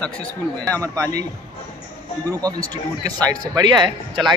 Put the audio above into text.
Successful हुए हैं Amrapali group of institute के साइड से। बढ़िया है, चला।